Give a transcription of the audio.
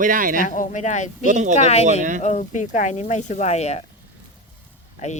ไม่ได้นะ ช้างออกไม่ได้ ก็ต้องออก ปีกายนี่ กับวัวนะ เออปีกายนี่ไม่สบายอ่ะ ไอ